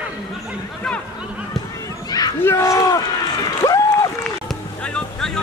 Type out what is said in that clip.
Ja!